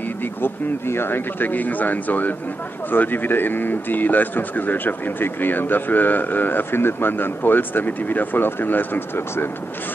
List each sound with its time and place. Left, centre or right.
0.2 s a man's voice: left